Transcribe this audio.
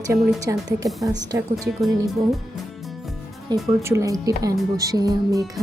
কাঁচামরিচ 4 থেকে 5টা কুচি করে নিব। এরপর চুলায় একটি প্যান বসিয়ে আমি এখানে।